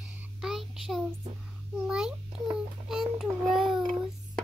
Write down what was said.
I chose light blue and rose.